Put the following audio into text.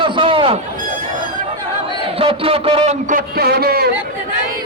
জাতীয়করণ করতে হবে।